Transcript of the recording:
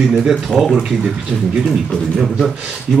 있는데 더 그렇게 이제 비춰진 게 좀 있거든요. 그래서.